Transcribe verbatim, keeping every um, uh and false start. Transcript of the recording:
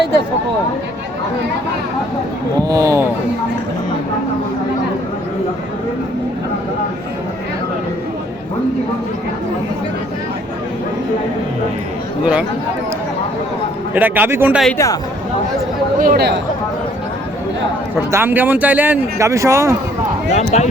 ও বন্ধুরা, এটা গাবি কোনটা? এইটা ওর দাম কেমন চাইলেন গাবি সহ? দাম।